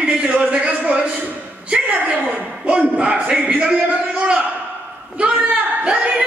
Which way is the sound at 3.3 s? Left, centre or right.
Centre.